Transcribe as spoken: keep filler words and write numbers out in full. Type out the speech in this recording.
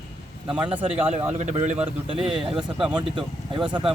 ನಮ್ಮ ಅಣ್ಣ ಸರ್ ಈಗ ಆಲೂ ಆಲೂಗಡ್ಡೆ ಬೆಳ್ಳುಳ್ಳಿ ಮಾರೋ ದುಡ್ಡಲ್ಲಿ ಐವತ್ತು ಸಾವಿರ ರೂಪಾಯಿ ಅಮೌಂಟ್ ಇತ್ತು. ಐವತ್ತು ಸಾವಿರ ರೂಪಾಯಿ.